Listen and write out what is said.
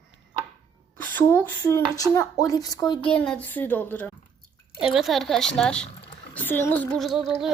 Soğuk suyun içine o lips koy, gelin hadi suyu dolduralım. Evet arkadaşlar, suyumuz burada doluyor.